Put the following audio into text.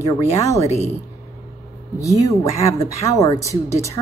Your reality, you have the power to determine.